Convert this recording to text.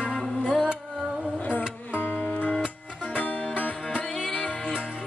No. But if you